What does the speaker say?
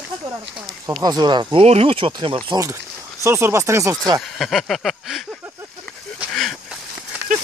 Сурахаас өөр арга. Өөр юу ч бодох юм бар. Сур. Сур сур бас дахин сурцгаа.